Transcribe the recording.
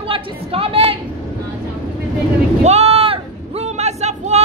What is coming? War, rumors of war.